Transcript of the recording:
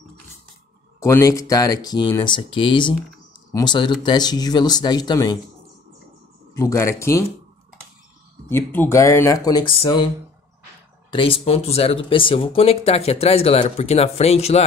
Conectar aqui nessa case. Vamos fazer o teste de velocidade também. Plugar aqui. E plugar na conexão 3.0 do PC. Eu vou conectar aqui atrás, galera, porque na frente lá